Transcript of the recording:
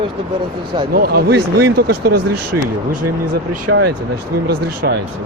Чтобы разрешать. Ну, а вы им только что разрешили, вы же им не запрещаете, значит, вы им разрешаете.